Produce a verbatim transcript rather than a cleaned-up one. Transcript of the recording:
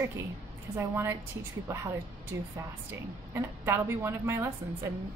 Tricky because I want to teach people how to do fasting, and that'll be one of my lessons. And